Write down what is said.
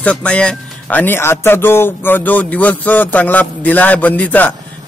दिसत नाही आहे. आणि आजचा जो जो दिवस चांगला दिला आहे बंदीचा.